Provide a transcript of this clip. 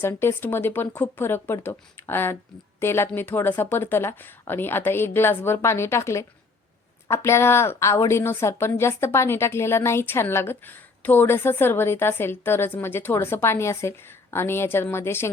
आणि टेस्टमध्ये पण खूप फरक पडतो. तेलात मी थोडासा परतला आणि आता एक ग्लासभर पाणी टाकले. आपल्याला आवडीनुसार, पण जास्त पाणी टाकलेलं नाही छान लागत. थोडंसं सरबरीत असेल तरच, म्हणजे थोडंसं पाणी असेल. आणि याच्यामध्ये.